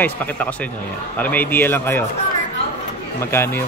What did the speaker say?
Guys, pakita ko sa inyo yan. Para may idea lang kayo. Magkano yung